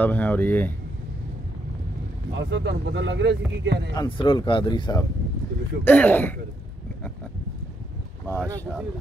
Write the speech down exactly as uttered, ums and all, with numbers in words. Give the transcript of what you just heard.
हैं और ये ਤੁਹਾਨੂੰ ਪਤਾ ਲੱਗ ਰਿਹਾ ਸੀ ਕੀ ਕਹਿ ਰਹੇ? अंसरुल कादरी साहब। माशाअल्लाह।